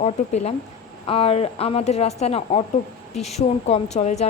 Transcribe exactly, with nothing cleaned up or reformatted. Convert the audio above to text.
Auto পেলাম। আর আমাদের রাস্তায় না অটো ভীষণ কম চলে, যার।